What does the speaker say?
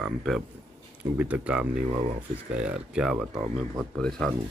काम पे, अब अभी तक काम नहीं हुआ ऑफिस का यार, क्या बताऊँ, मैं बहुत परेशान हूँ।